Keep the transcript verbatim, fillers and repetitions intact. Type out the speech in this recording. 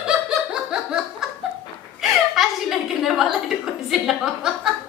আসলে কেন ভালো কইছিল।